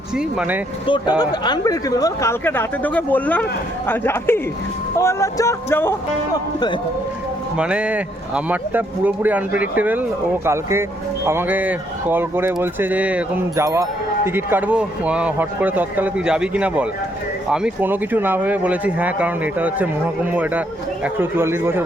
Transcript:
মানে তোরটা তো আনপ্রেডিক্টেবল। কালকে রাতে তোকে বললাম আর যাবি, ও বললো চ যাবো। মানে আমারটা পুরোপুরি আনপ্রেডিক্টেবল। ও কালকে আমাকে কল করে বলছে যে এরকম যাওয়া, টিকিট কাটবো, হট করে তৎকালে তুই যাবি কি না বল। আমি কোনো কিছু না ভেবে বলেছি হ্যাঁ, কারণ এটা হচ্ছে মহাকুম্ভ, এটা 144 বছর।